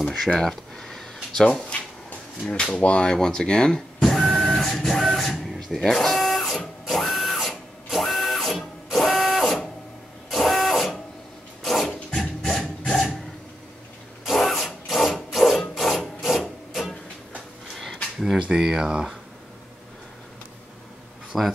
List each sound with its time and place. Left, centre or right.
0.2 s speech: centre
0.7 s a sound: centre
1.4 s a sound: left
2.7 s speech: left
4.3 s vehicle: centre
4.7 s printer: centre
6.9 s a sound: centre
8.9 s printer: centre
11.6 s filing: centre
12.2 s music: centre
14.3 s a sound: centre
15.1 s rub: centre
18.4 s speech: centre
21.3 s speech: centre